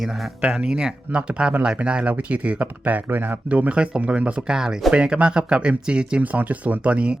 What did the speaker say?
นะฮะ แต่อันนี้เนี่ย นอกจากภาพมันไหลไม่ได้แล้ววิธีถือก็แปลกๆด้วยนะครับ ดูไม่ค่อยสมกับเป็นบาซูก้าเลย เป็นยังไงกันบ้างครับกับ MG Jim 2.0 ตัวนี้